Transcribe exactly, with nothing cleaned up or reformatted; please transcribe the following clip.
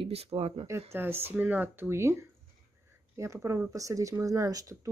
И бесплатно. Это семена туи. Я попробую посадить. Мы знаем, что туи.